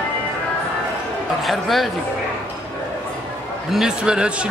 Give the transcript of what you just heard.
الحرفة هذه بالنسبة لهذا الشيء.